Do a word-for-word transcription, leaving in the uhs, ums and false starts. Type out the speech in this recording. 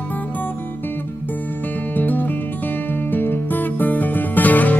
(no speech)